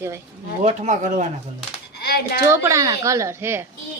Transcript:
કહેવાય. ગોઠમાં કરવાના colour. ચોપડાના colour હે. ઈ.